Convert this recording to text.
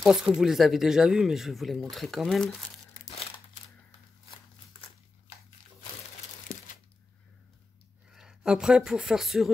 Je pense que vous les avez déjà vus, mais je vais vous les montrer quand même. Après, pour faire sur